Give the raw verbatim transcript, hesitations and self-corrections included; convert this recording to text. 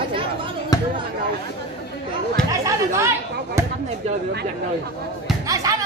Em chơi thì em giành rồi.